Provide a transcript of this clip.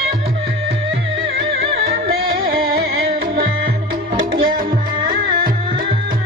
Eman ya.